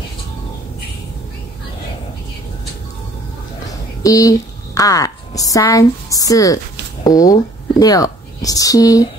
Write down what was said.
一、二、三、四、五、六、七。